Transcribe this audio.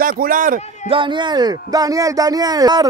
Espectacular, Daniel, Daniel, Daniel.